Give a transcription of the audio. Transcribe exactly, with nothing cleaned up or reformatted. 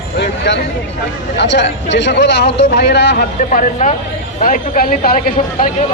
আচ্ছা, যে সকল আহত ভাইয়েরা হাঁটতে পারেন না, তারা একটু কাইন্ডলি তারেকেশ্বর তারেক।